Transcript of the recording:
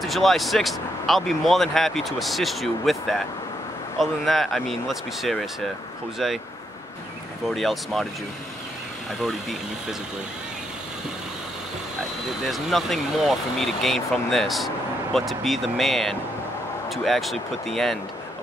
July 6th, I'll be more than happy to assist you with that. Other than that, I mean, let's be serious here. Jose, I've already outsmarted you. I've already beaten you physically. There's nothing more for me to gain from this but to be the man to actually put the end of